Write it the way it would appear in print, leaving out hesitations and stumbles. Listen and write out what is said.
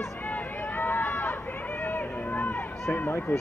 And St. Michael's.